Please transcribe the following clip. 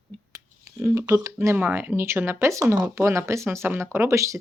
Ну, тут немає нічого написаного, бо написано саме на коробочці.